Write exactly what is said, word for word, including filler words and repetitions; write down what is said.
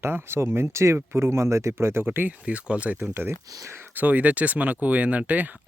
So మంచి పురుగు మందు అయితే ఇప్పుడైతే ఒకటి తీసుకోవాల్సి అయితే ఉంటుంది. సో ఇది వచ్చేసి మనకు ఏంటంటే.